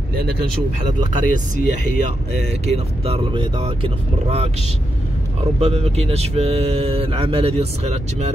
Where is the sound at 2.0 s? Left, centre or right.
Right.